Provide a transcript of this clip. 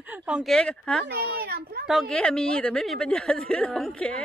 ทองเก๊กฮะ ทองเก๊มีแต่ไม่มีปัญญาซื้อทองเก๊